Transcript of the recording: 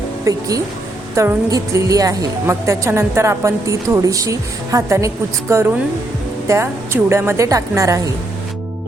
पैकी तळून घेतलेली आहे. मग त्याच्यानंतर आपण ती थोडीशी हाताने कुचकरून त्या चिवड्यामध्ये टाकणार आहे.